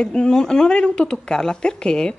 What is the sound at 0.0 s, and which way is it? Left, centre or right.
Speech, centre.